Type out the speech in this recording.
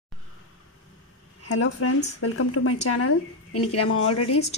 Hello friends, welcome to my channel. இன்றைக்கி நம்ம already